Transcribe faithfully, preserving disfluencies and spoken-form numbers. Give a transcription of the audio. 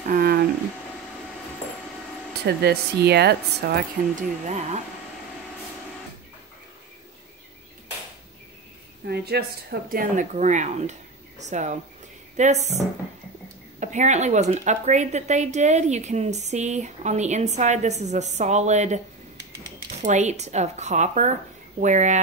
um, to this yet, so I can do that. And I just hooked in the ground. So this apparently was an upgrade that they did. You can see on the inside this is a solid plate of copper, whereas